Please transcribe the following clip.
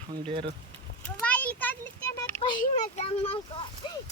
ఉండేరు. బాబా, కదిలితే నాకు భయం వేస్తుంది నాకు.